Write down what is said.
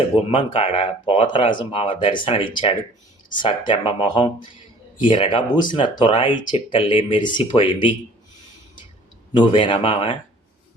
గుమ్మం కాడ పోతరాజు మామ దర్శనమిచ్చాడు. సత్యమ్మ మొహం ఇరగబూసిన తురాయి చెక్కల్లే మెరిసిపోయింది. నువ్వేనా మామ?